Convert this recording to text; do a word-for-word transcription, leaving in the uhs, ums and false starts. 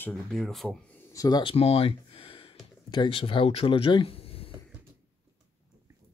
Absolutely beautiful. So that's my Gates of Hell trilogy.